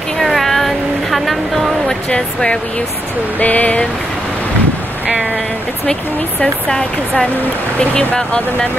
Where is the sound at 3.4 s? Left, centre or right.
Left.